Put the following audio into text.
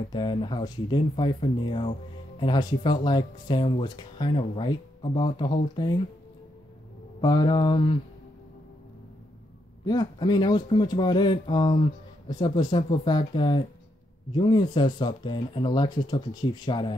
That and how she didn't fight for Neo, and how she felt like Sam was kind of right about the whole thing. But yeah, I mean, that was pretty much about it. Except for the simple fact that Julian said something and Alexis took a cheap shot at